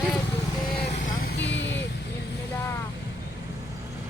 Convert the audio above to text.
Joseph, Frankie, Nila.